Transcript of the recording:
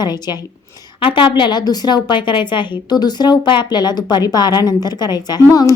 करायची आहे. आता आपल्याला दुसरा उपाय करायचा आहे. तो दुसरा उपाय आपल्याला दुपारी 12 नंतर करायचा आहे. मग.